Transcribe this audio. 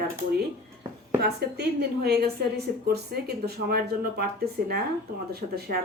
করি। তো আজকে 3 দিন হয়ে গেছে রিসিভ করছি, কিন্তু সময়ের জন্য পারতেছি না তোমাদের সাথে শেয়ার।